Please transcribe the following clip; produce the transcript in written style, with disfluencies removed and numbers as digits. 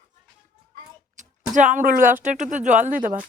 জামরুল গাছটা একটু তো জল দিতে পারত।